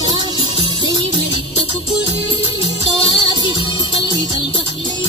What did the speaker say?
زي ما ريتك وكنت وافي، خلي قلبك لي.